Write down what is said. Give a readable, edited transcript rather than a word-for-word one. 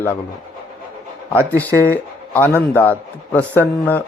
लागलो. अतिशय आनंदात प्रसन्न.